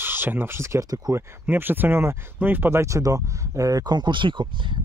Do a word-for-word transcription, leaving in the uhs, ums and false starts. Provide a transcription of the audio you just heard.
Na wszystkie artykuły nieprzecenione. No i wpadajcie do e, konkursiku.